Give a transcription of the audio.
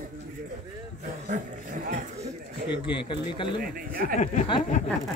गए कल्ले कल्ले में। हाँ?